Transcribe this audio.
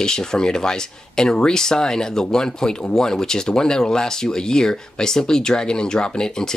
From your device and re-sign the 1.1, which is the one that will last you a year, by simply dragging and dropping it into